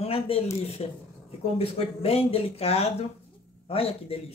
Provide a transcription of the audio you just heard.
Uma delícia. Ficou um biscoito bem delicado. Olha que delícia.